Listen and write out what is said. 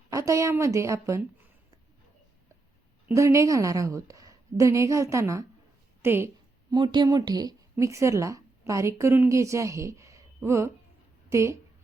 आता यामध्ये आपण धणे घालणार आहोत. धणे घालताना ते मोठे मोठे मिक्सरला बारीक करून घ्यायचे आहे व ते.